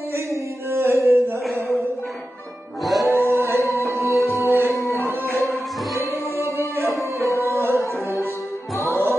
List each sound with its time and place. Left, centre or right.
0.1 s a sound: right
2.8 s music: centre
3.1 s singing: right
4.1 s music: left
5.5 s music: right
7.2 s music: left
7.5 s music: right
8.7 s music: left